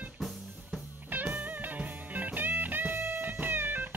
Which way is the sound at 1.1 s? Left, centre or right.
Right.